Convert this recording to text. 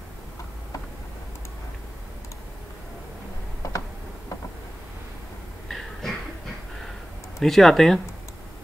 नीचे आते हैं।